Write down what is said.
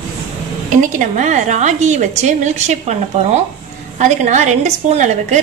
இன்றைக்கி நம்ம ராகி வச்சு மில்க் ஷேக் பண்ண போகிறோம். அதுக்கு நான் 2 ஸ்பூன் அளவுக்கு